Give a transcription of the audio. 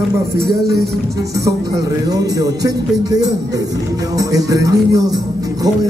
Ambas filiales son alrededor de 80 integrantes, entre niños, jóvenes.